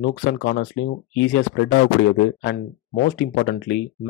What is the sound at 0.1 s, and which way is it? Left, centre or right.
Speech, left.